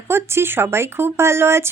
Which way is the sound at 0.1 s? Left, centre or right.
Right.